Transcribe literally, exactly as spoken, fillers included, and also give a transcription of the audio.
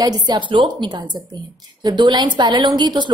है जिससे आप स्लोप निकाल सकते हैं। जब दो लाइंस पैरेलल होंगी तो स्लोप।